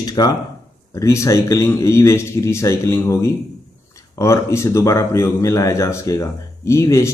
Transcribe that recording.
का रिसाइकलिंग, ई वेस्ट की रिसाइकलिंग होगी और इसे दोबारा प्रयोग में लाया जा सकेगा। ई वेस्ट।